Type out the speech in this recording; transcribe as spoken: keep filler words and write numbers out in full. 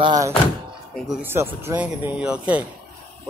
And go get yourself a drink, and then you're okay.